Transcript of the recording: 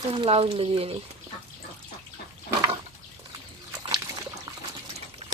এখন লাউগুলো দিয়ে নিই।